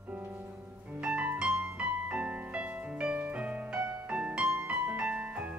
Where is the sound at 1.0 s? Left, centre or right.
Right.